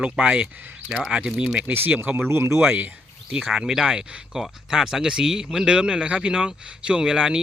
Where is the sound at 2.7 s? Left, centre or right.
Right.